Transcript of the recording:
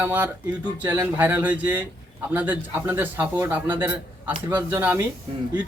আমার YouTube channel viral হয়েছে। আপনাদের সাপোর্ট, আপনাদের আশীর্বাদ জন্য আমি।